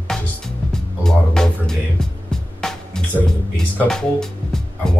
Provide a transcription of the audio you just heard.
Just a lot of love for Dave. Instead of the base cup hole, I